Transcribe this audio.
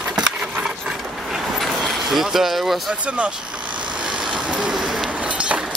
Вітаю вас. А це наш.